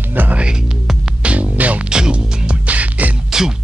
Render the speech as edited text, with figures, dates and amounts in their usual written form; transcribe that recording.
9. Now 2 and 2.